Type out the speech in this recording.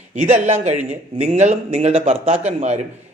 ഇതെല്ലാം കഴിഞ്ഞ് നിങ്ങളും നിങ്ങളുടെ ഭർത്താക്കന്മാരും